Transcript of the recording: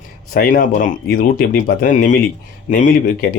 சைனாபுரம் இது ரூட் எப்படின்னு பார்த்தீங்கன்னா நெமிலி போய் கேட்டிங்கன்னா.